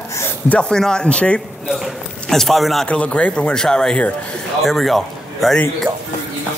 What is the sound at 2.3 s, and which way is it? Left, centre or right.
Speech, centre.